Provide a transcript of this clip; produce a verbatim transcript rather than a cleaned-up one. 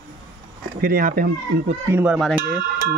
फिर यहाँ पे हम इनको तीन बार मारेंगे।